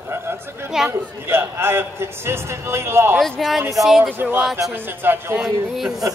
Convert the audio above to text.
That's a good move. Yeah, I have consistently lost There's behind the scenes if you're watching. Ever since I joined. And he's